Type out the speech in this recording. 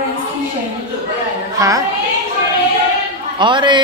Ha? Orange.